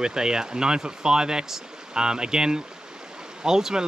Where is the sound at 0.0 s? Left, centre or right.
Centre.